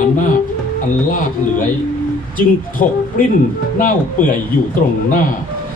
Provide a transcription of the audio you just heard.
นาคอันลากเลื้อย จึงถกปลิ้นเน่าเปื่อยอยู่ตรงหน้า